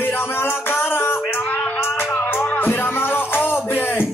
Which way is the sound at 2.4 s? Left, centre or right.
Left.